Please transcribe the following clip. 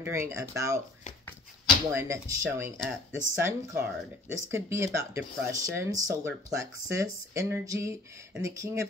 Wondering about one showing up. The Sun card. This could be about depression, solar plexus energy, and the King of